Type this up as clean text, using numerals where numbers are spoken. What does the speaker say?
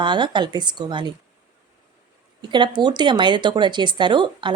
బాగా కలిపేసుకోవాలి. ఇక్కడ పూర్తిగా మైదాతో కూడా చేస్తారు. అలా.